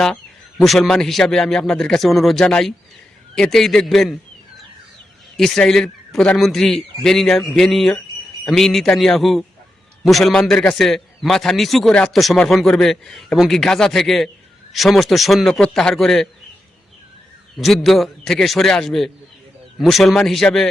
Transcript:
মুসলমান হিসাবে আমি আপনাদের কাছে অনুরোধ জানাই, এতেই দেখবেন ইসরায়েলের প্রধানমন্ত্রী বেনিয়ামিন নেতানিয়াহু মুসলমানদের কাছে মাথা নিচু করে আত্মসমর্পণ করবে এবং কি গাজা থেকে সমস্ত সৈন্য প্রত্যাহার করে যুদ্ধ থেকে সরে আসবে। মুসলমান হিসাবে।